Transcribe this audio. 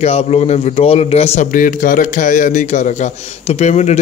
कि आप लोगों ने withdrawal address update कर रखा है या नहीं कर रखा। तो पेमेंट।